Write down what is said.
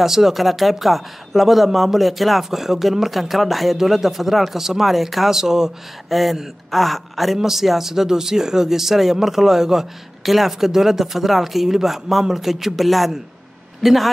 Sidoo kale qeybka labada maamul ee khilaafka xoogan markan kala dhexeeya dowladda federaalka Soomaaliya, kaas oo ah arrimo siyaasadeed oo sii xoogeysanaya marka loo eego khilaafka dowladda federaalka iyo weliba maamulka Jubbaland. Dhinaca.